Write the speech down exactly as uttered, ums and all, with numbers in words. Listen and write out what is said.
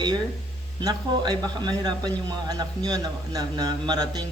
Nako, ay baka mahirapan yung mga anak nyo na, na, na marating.